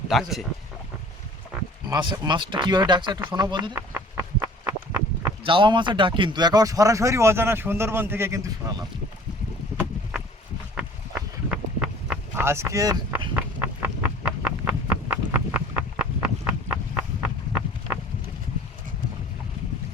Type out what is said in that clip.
ডাকছে। মাছটা কিভাবে ডাকছে একটু শোনাও বন্ধুদের। যাওয়া মাছের ডাক কিন্তু একেবারে সরাসরি অজানা সুন্দরবন থেকে কিন্তু শোনালাম আজকের।